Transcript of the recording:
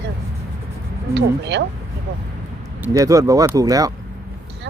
มันถูกแล้วแกบอก ยายทวดบอกว่าถูกแล้ว